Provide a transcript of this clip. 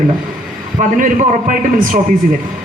അപ്പോൾ അതിന് വരുമ്പോൾ ഉറപ്പായിട്ടും മിനിസ്റ്റർ ഓഫീസിൽ വരും.